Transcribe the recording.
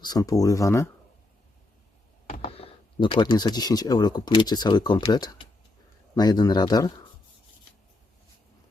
Są pourywane. Dokładnie za 10 euro kupujecie cały komplet na jeden radar.